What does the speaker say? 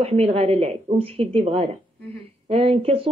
Ur ḥmileɣ ara lɛid, ur m-skiddibeɣ ara. Nekk.